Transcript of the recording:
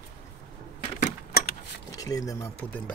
Clean them and put them back.